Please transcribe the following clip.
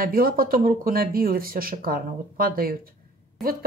Набил, а потом руку набил, и все шикарно. Вот падают. Вот.